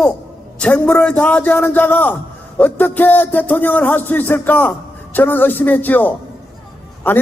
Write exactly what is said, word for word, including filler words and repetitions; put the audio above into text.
책무를 다하지 않은 자가 어떻게 대통령을 할 수 있을까? 저는 의심했지요.